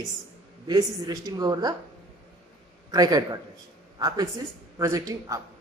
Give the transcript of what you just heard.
Base is resting over the cricoid cartilage. Apex is projecting up.